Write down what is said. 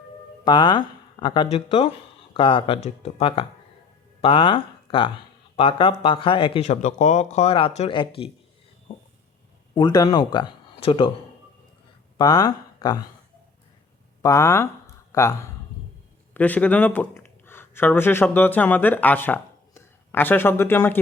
পা আকারযুক্ত, কা আকারযুক্ত, পাকা, পা কা, পাকা পাখা একই শব্দ। ক খ আচর একই, উল্টা নৌকা ছোট, পা কা, পা কা। প্রিয় শিক্ষার্থী, সর্বশেষ শব্দ হচ্ছে আমাদের আশা। আশা শব্দটি আমরা কি